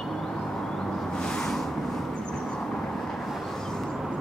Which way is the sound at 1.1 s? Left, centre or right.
Centre.